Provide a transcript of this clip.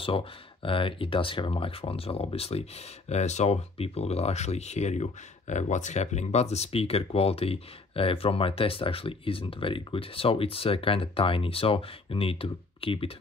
Also, it does have a microphone as well, obviously, so people will actually hear you what's happening. But the speaker quality from my test actually isn't very good, so it's kind of tiny, so you need to keep it.